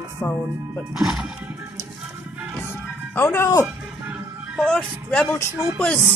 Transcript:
Phone, but... Oh no! Horse Rebel Troopers!